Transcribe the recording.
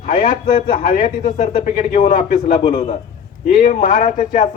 हयातीचं certificate घेऊन ऑफिसला बोलवतात. हे महाराष्ट्र शासन.